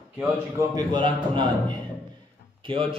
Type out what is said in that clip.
Che oggi compie 41 anni, che oggi.